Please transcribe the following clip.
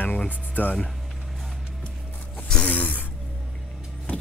Once it's done.